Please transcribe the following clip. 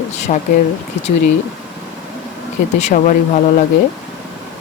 শাকের খিচুড়ি খেতে সবারই ভালো লাগে।